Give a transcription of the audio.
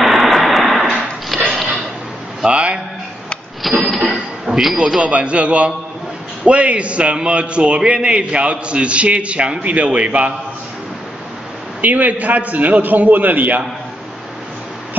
来，苹果做反射光，为什么左边那条只切墙壁的尾巴？因为它只能够通过那里啊。